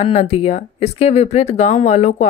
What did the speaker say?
न दिया। इसके विपरीत गांव वालों को।